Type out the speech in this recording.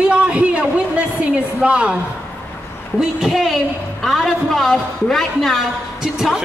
We are here witnessing his love. We came out of love right now to talk.